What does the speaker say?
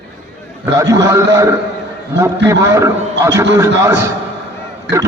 রাজু হালদার, মুক্তিভর, আশুতোষ দাস। একটু।